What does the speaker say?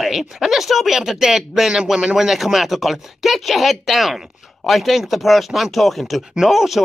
And they'll still be able to date men and women when they come out of college. Get your head down. I think the person I'm talking to knows who